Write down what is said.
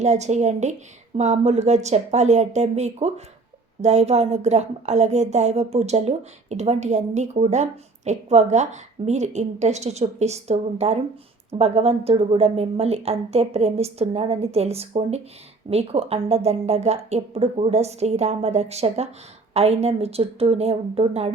ఇలా చేయండి. మామూలుగా చెప్పాలి అంటే మీకు దైవానుగ్రహం, అలాగే దైవ పూజలు ఇటువంటివన్నీ కూడా ఎక్కువగా మీరు ఇంట్రెస్ట్ చూపిస్తూ ఉంటారు. భగవంతుడు కూడా మిమ్మల్ని అంతే ప్రేమిస్తున్నాడని తెలుసుకోండి. మీకు అండదండగా ఎప్పుడు కూడా శ్రీరామ రక్షగా ఆయన మీ చుట్టూనే ఉంటున్నాడు.